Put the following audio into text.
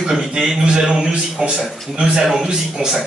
Comité, nous allons nous y consacrer.